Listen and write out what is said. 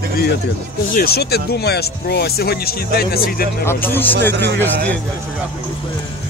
Привет, Скажи, що ти думаєш про сьогоднішній день на свій день народження? Отличный день рождения.